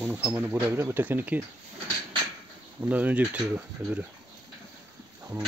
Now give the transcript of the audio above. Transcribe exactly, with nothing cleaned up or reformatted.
Onun samanı bura bura. Ötekininki ondan önce bitiyor öbürü. Onun.